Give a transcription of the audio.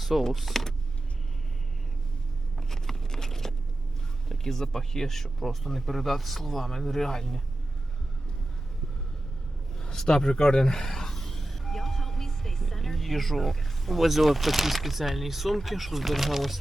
Соус. Такі запахи, що просто не передати словами, нереальні. Stop recording. Їжу возили в такі спеціальні сумки, що зберігалося.